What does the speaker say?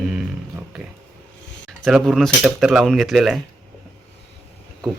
Okay, चला, पूर्ण setup तर लावून घेतलेला आहे. कुकर.